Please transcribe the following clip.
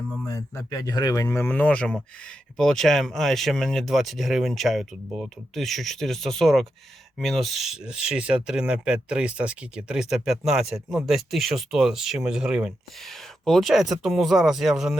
Момент на 5 гривень ми множимо і получаємо, а ще мені 20 гривень чаю тут було. Тут 1440 мінус 63 на 5, 300, скільки? 315, ну десь 1100 з чимось гривень. Получається, тому зараз я вже не